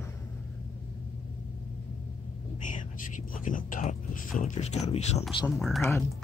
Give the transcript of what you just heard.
Man, I just keep looking up top because I feel like there's got to be something somewhere hiding.